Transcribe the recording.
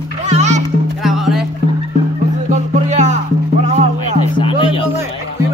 Cái nào ở đây? Con kia à? Con nào không? Máy thầy sáng đấy nhỉ?